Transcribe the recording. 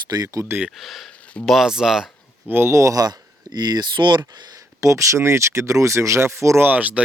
Куди. База, волога і сор. По пшенички, друзі, вже фураж.